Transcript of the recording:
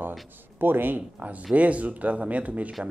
Porém, às vezes o tratamento medicamentoso